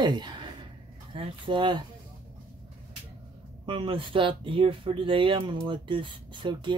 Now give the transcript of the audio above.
Okay, that's I'm gonna stop here for today. I'm gonna let this soak in.